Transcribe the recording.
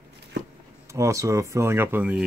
Also filling up on the